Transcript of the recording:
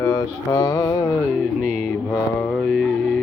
আশায় নিভায়।